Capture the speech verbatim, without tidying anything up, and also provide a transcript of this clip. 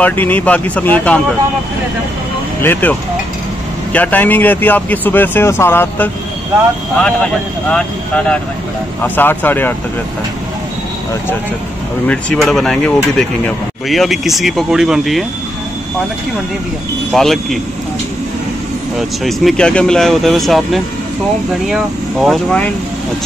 Party नहीं, बाकी सब यही काम करते लेते हो। क्या टाइमिंग रहती है आपकी सुबह से और रात तक? रात आठ बजे, आठ साढ़े आठ बजे। हाँ, सात साढ़े आठ तक रहता है। अच्छा अच्छा, अभी मिर्ची बड़ा बनाएंगे, वो भी देखेंगे अपन। भैया अभी किसकी पकौड़ी बन रही है? पालक की बन रही है भैया। पालक की। अच्छा, इसमें क्या क्या मिलाया होता है वैसे आपने? सौंफ, धनिया और अजवाइन। अच्छा।